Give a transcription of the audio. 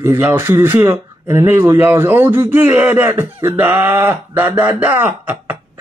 If y'all see this here in the neighborhood, y'all say, OG Giggity had that. Nah, nah, nah, nah.